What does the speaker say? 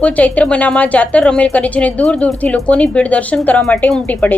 ચૈત્ર મહિનામાં જાતર રમેલ કરે છે અને દૂર દૂરથી લોકોની ભીડ દર્શન કરવા માટે ઉમટી પડે.